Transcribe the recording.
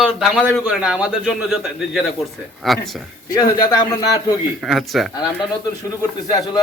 দামাদামি করে না, আমাদের জন্য যেটা করছে। আচ্ছা। ঠিক আছে, যাতে আমরা না ঠকি। আচ্ছা। আর আমরা নতুন শুরু করতেছি আসলে।